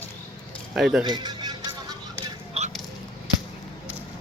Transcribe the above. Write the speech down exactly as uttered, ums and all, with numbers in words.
এই দেখেন।